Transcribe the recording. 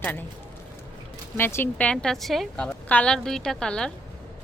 এখানে matching pant আছে, colour দুইটা কালার।